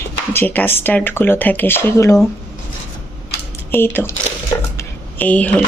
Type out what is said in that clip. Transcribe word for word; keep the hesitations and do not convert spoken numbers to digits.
যে কাস্টার্ডগুলো থাকে সেগুলো। এই তো, এই হলো।